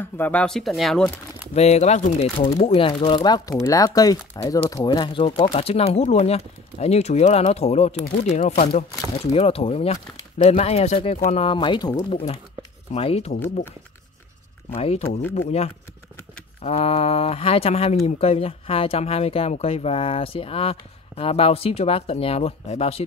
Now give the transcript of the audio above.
Và bao ship tận nhà luôn. Về các bác dùng để thổi bụi này, rồi là các bác thổi lá cây, đấy, rồi là thổi này, rồi có cả chức năng hút luôn nhá. Đấy, nhưng chủ yếu là nó thổi thôi, chứ hút thì nó phần thôi. Đấy, chủ yếu là thổi thôi nhá. Lên mã em sẽ cái con máy thổi hút bụi này, máy thổi hút bụi, máy thổi hút bụi nhá. 220.000 một cây nhá, 220k một cây và sẽ bao ship cho bác tận nhà luôn. Đấy, bao ship.